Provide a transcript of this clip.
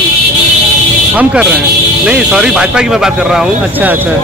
हम कर रहे हैं? नहीं, सॉरी, भाजपा की मैं बात कर रहा हूँ। अच्छा।